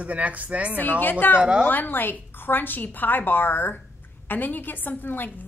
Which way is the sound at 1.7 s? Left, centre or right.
Left.